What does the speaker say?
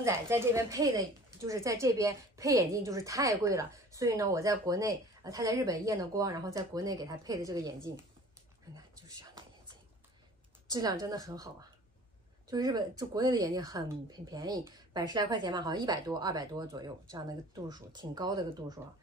仔在这边配的，就是在这边配眼镜就是太贵了，所以呢，我在国内，他在日本验的光，然后在国内给他配的这个眼镜，看看就是这样的眼镜，质量真的很好啊。就日本就国内的眼镜很便宜，百十来块钱吧，好像100多、200多左右这样的一个度数，挺高的一个度数啊。